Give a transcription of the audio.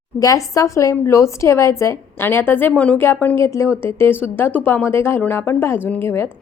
गॅसचा फ्लेम लोच ठेवायचा आहे आणि आता जे मनुके आपण घेतले होते ते सुद्धा तुपामध्ये घालून आपण भाजून घेऊयात.